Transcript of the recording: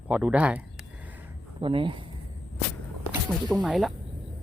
พอดูได้ ตัวนี้ ไม่รู้ตรงไหนละ